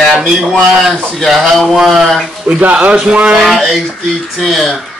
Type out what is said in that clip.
Got me one, she got her one. We got us one. HD 10.